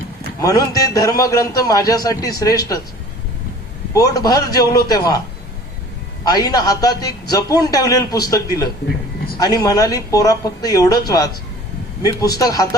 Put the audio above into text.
म्हणून ते धर्मग्रंथ माझ्यासाठी श्रेष्ठच. पोटभर जेवलो तेव्हा आईनं हातात एक जपून ठेवलेलं पुस्तक दिलं आणि म्हणाली, पोरा, फक्त एवढंच वाच. मी पुस्तक हातात.